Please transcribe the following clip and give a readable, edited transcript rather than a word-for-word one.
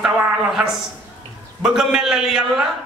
Tawa alal xars, bëgg a melal Yàlla.